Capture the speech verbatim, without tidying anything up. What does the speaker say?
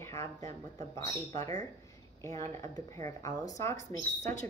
Have them with the body butter and the pair of aloe socks. Makes such a